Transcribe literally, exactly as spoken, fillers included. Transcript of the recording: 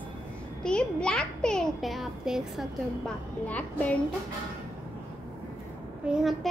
तो ये black paint है, आप देख सकते हो ब्लैक पेंट है। और यहाँ पे।